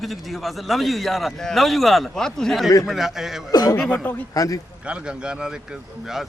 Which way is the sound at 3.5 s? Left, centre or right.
Left.